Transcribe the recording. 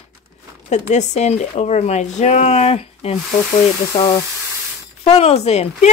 Put this end over my jar, and hopefully it just all funnels in.